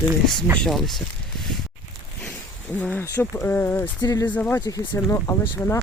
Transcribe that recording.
Смущалися. Щоб стерилізувати їх і все, ну, але ж вона.